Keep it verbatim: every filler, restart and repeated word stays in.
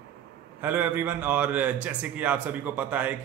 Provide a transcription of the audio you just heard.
Hello everyone, और जैसे कि आप सभी को पता है।